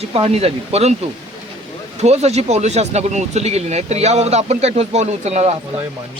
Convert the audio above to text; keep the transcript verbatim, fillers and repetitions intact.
पाहणी झाली, परंतु ठोस अशी पावलं शासनाकडून उचलली गेली नाही. तर याबाबत आपण काय ठोस पावलं उचलणार आहात का? मला हे मान्य.